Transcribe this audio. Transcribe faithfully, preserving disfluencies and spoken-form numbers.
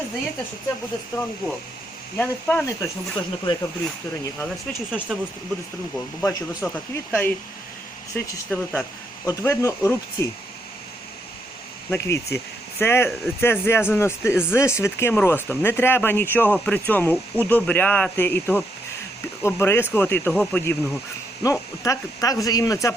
Здається, що це буде Stronghold. Я не впевнений точно, бо теж наклейка в другій стороні, але швидше всього, що це буде Stronghold, бо бачу, висока квітка і швидше що це так. От видно рубці на квітці. Це, це зв'язано з, з швидким ростом. Не треба нічого при цьому удобряти і того обрискувати і того подібного. Ну, так, так вже іменно ця.